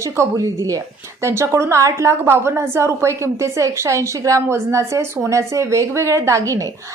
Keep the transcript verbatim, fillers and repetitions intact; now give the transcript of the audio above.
कबुली दिली आहे. त्यांच्याकडून आठ लाख बावन्न हजार रुपये किमतीचे एकशे ऐंशी ग्रॅम वजनाचे सोन्याचे वेगवेगळे दागिने.